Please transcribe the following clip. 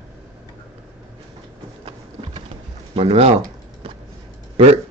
Manuel. Bert.